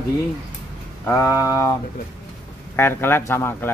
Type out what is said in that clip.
Di per klep sama klep.